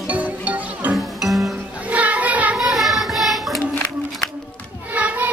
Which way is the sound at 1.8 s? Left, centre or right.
Centre.